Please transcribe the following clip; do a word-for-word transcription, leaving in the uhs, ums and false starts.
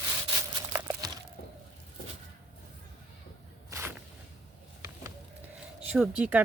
সবজি।